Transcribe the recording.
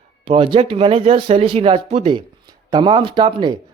Project manager Shailesh રાજપૂતે તમામ સ્ટાફને.